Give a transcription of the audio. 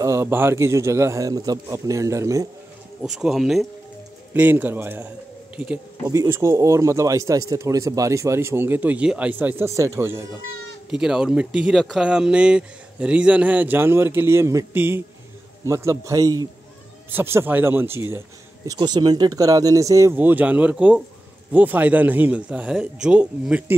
बाहर की जो जगह है मतलब अपने अंडर में, उसको हमने प्लेन करवाया है, ठीक है। अभी उसको और मतलब आहिस्ता आहिस्ता थोड़े से बारिश वारिश होंगे तो ये आहिस्ता आहिस्ता सेट हो जाएगा, ठीक है ना। और मिट्टी ही रखा है हमने, रीज़न है जानवर के लिए मिट्टी मतलब भाई सबसे फ़ायदेमंद चीज़ है। इसको सीमेंटेड करा देने से वो जानवर को वो फ़ायदा नहीं मिलता है जो मिट्टी।